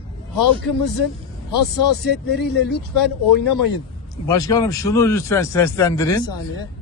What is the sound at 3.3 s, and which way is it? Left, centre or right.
Speech, left.